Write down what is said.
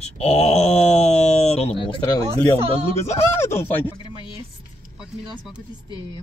Ono bomo streljali z Liamom pa z Lukasom, to bo fajn. Pa gremo jest. Pa midva smo kot tisti.